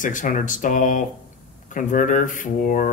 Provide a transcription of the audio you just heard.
600 stall converter for